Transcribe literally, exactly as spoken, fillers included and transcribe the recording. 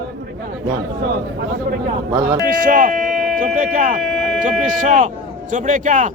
চব্বিশশো চব্বিশা চব্বিশশো চব্বিশা।